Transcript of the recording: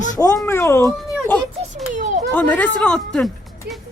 Olmuyor. Olmuyor, yetişmiyor. Aa, neresine attın?